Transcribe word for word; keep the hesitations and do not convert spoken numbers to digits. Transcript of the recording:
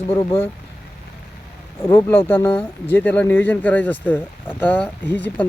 बरोबर रोप लावताना जे त्याला नियोजन करायचं असतं, आता ही जी पंधरा.